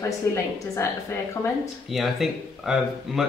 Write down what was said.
Closely linked. Is that a fair comment? Yeah, I think